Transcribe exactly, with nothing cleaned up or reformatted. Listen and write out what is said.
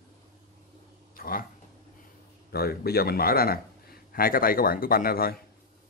Đó. Rồi bây giờ mình mở ra nè, hai cái tay các bạn cứ banh ra thôi.